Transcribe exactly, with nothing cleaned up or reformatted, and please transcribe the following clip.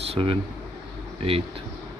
seven eight.